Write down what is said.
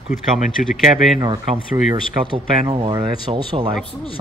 Could come into the cabin or come through your scuttle panel, or that's also like